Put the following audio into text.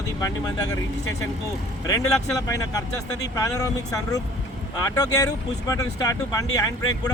బండి మన దగ్గర రిజిస్ట్రేషన్కు 2 లక్షల పైన ఖర్చు వస్తుంది. Panoramic sun roof, auto gear, push button start, బండి హ్యాండ్ బ్రేక్ కూడా.